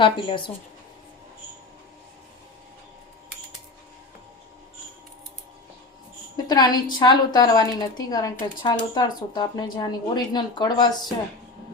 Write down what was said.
કાપી લેશું. મિત્રો, આની છાલ ઉતારવાની નથી, કારણ કે છાલ ઉતારશું તો આપણે જે આની ઓરિજિનલ કડવાશ છે.